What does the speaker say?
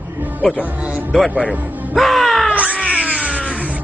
Ото, давай парю.